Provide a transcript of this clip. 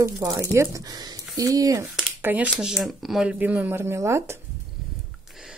Багет. И, конечно же, мой любимый мармелад.